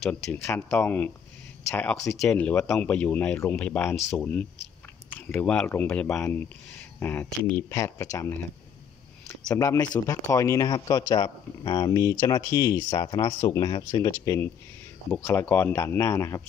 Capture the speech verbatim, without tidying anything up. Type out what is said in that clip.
จนถึงขั้นต้อง ใช้ออกซิเจน หรือว่าต้องไปอยู่ในโรงพยาบาลศูนย์ หรือว่าโรงพยาบาล ที่มีแพทย์ประจำนะครับ สำหรับในศูนย์พักคอยนี้นะครับ ก็จะ มีเจ้าหน้าที่สาธารณสุขนะครับ ซึ่งก็จะเป็น บุคลากรด่านหน้านะครับ